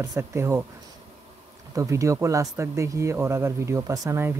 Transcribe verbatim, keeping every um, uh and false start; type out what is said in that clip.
सकते हो। तो वीडियो को लास्ट तक देखिए और अगर वीडियो पसंद आए।